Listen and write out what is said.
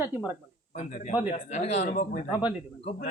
ಜಾತಿ ಮರಕ್ಕೆ ಬಂದಿದೆ. ಬಂದಿದೆ. ನನಗೆ ಅನುಭವಕ್ಕೆ ಬಂದಿದೆ. ಬಂದಿದೆ.